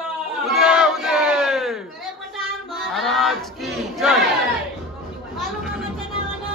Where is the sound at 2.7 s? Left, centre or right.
Centre.